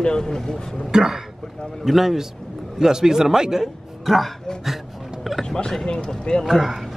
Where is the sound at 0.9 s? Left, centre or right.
Right.